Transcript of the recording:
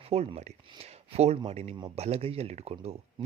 Fold ಮಾಡಿ. Fold ಮಾಡಿ ನಿಮ್ಮ ಬಲಗೈಯಲ್ಲಿ ಹಿಡ್ಕೊಂಡು.